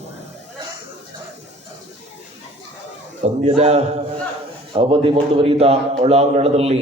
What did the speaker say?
ಪಂದ್ಯದ ಅವಧಿ ಮುಂದುವರಿಯುತ್ತ ಒಳಾಂಗಣದಲ್ಲಿ.